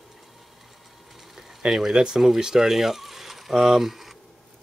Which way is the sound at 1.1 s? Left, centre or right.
Centre.